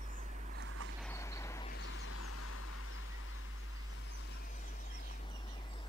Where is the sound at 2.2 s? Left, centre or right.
Left.